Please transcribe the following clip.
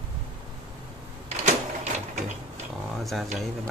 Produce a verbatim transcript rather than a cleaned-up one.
Ok, có ra giấy.